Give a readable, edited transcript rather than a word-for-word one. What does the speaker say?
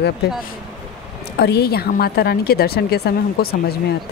पे। और ये यहाँ माता रानी के दर्शन के समय हमको समझ में आता है।